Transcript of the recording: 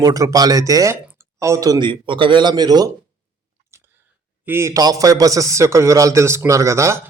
రూపాయలు అయితే అవుతుంది. ఒకవేళ మీరు ఈ టాప్ 5 బస్సెస్ యొక్క వివరాలు తెలుసుకున్నారు కదా.